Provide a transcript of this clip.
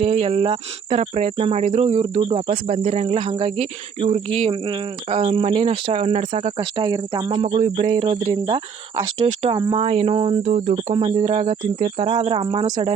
ಎಲ್ಲ ಥರ ಪ್ರಯತ್ನ ಮಾಡಿದರೂ ಇವ್ರ ದುಡ್ಡು ವಾಪಸ್ ಬಂದಿರಂಗಿಲ್ಲ. ಹಾಗಾಗಿ ಇವ್ರಿಗೆ ಮನೆ ನಡ್ಸೋಕೆ ಕಷ್ಟ ಆಗಿರ್ತೈತೆ. ಅಮ್ಮ ಮಗಳು ಇಬ್ಬರೇ ಇರೋದರಿಂದ ಅಷ್ಟೋ ಇಷ್ಟೋ ಅಮ್ಮ ಏನೋ ಒಂದು ದುಡ್ಕೊಂಬಂದಿದ್ರಾಗ ತಿಂತಿರ್ತಾರೆ. ಆದ್ರೆ ಅಮ್ಮನೂ ಸಡನ್.